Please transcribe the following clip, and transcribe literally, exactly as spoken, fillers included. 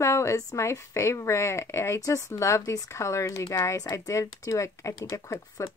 Is my favorite. I just love these colors, you guys. I did do, a, I think, a quick flip.